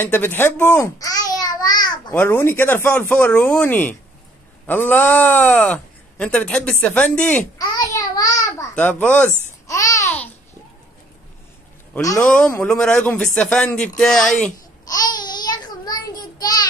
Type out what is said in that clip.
انت بتحبه؟ آه يا بابا. وروني كده، ارفعوا لفوق وروني. الله، انت بتحب السفندي؟ آه يا بابا. طب بص. إيه؟ قول لهم إيه رأيكم في السفندي بتاعي؟ إيه يا خبرني بتاعي.